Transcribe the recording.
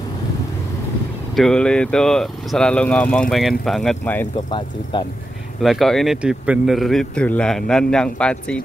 Dulu itu selalu ngomong pengen banget main ke Pacitan. Lah kok ini dibeneri dolanan yang Pacitan.